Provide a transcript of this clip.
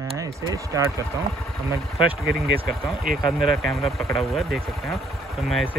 मैं इसे स्टार्ट करता हूँ और मैं first gear engage करता हूँ। एक हाथ मेरा कैमरा पकड़ा हुआ है, देख सकते हैं आप। तो मैं इसे